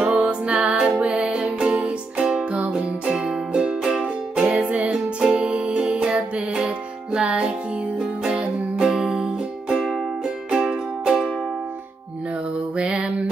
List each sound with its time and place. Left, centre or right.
0.0 s music: right
4.0 s music: right
12.7 s mantra: centre